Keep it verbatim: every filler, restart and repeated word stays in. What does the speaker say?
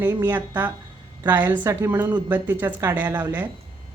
मी आत्ता ट्रायलसाठी म्हणून उदबत्तीच्याच काड्या लावल्या आहेत.